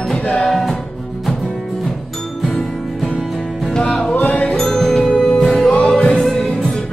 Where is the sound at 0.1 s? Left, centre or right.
Left.